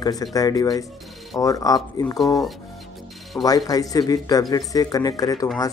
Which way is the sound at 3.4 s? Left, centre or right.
Centre.